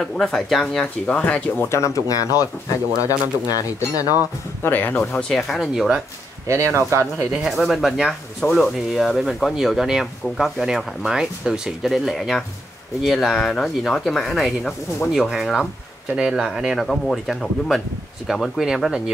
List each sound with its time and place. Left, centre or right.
0.0 s speech: centre
1.0 s speech: centre
1.7 s speech: left
4.6 s speech: left
5.3 s speech: centre
6.4 s speech: right
7.4 s speech: centre
16.2 s speech: centre
16.8 s speech: centre